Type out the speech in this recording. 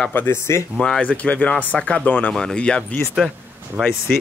Pra descer, mas aqui vai virar uma sacadona, mano. E a vista vai ser